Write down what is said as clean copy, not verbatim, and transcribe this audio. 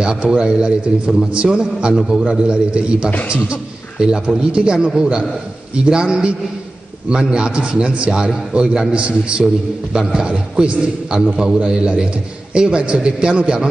Ha paura della rete l'informazione, hanno paura della rete i partiti e la politica, hanno paura i grandi magnati finanziari o le grandi istituzioni bancarie. Questi hanno paura della rete e io penso che piano piano.